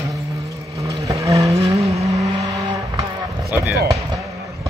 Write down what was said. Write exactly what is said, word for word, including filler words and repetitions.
Ładnie.